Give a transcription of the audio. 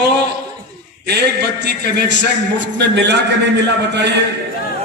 एक बत्ती कनेक्शन मुफ्त में मिला कि नहीं मिला बताइए?